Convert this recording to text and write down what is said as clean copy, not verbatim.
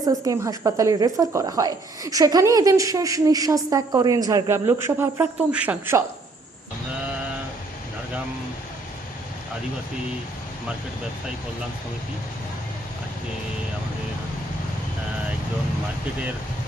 SSKM হাসপাতালে refer করা হয়। সেখানে এদিন শেষ নিঃশ্বাস ত্যাগ করেন ঝাড়গ্রাম লোকসভার প্রাক্তন সাংসদ। আমরা ঝাড়গ্রাম আদিবাসী মার্কেট ব্যবসায়ী কল্যাণ সমিতি আজকে আমাদের একজন মার্কেটের